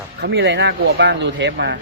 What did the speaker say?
เขามีอะไรน่ากลัวบ้างดูเทปมา